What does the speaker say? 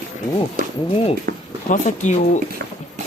โอ้โหเพราะ skill